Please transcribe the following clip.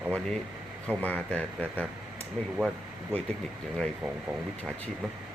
วันนี้เข้ามาแต่ไม่รู้ว่าด้วยเทคนิคยังไงของวิชาชีพเนาะ